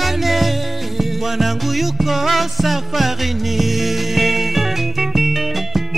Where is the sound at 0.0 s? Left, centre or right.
Centre.